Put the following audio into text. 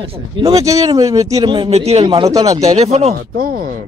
¿No ves que viene, me tira el manotón al teléfono? Manotón.